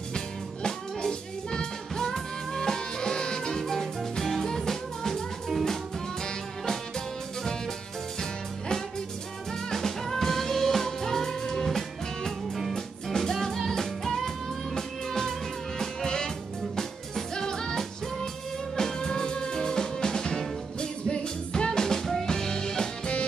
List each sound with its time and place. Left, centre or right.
0.1 s music: centre
8.2 s music: centre